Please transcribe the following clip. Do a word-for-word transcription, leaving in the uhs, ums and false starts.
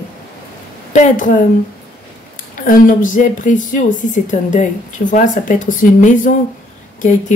Perdre un objet précieux aussi, c'est un deuil. Tu vois, ça peut être aussi une maison qui a été